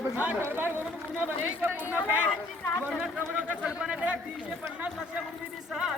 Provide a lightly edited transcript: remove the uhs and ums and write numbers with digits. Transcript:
हा दरबार वरून पूर्ण बंदिस्त, पूर्ण पॅक, वरनं कवर होतं. कल्पना करा, 350 वर्षापूर्वी ती सहा.